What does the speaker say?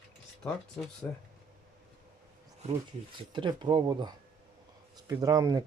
Ось так це все вкручується. Три провода з підрамника.